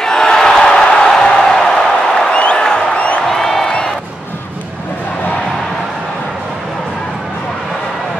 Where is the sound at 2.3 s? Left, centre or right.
Centre.